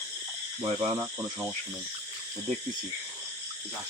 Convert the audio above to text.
ভয় পায় না, কোনো সমস্যা নেই, আমি দেখতেছি।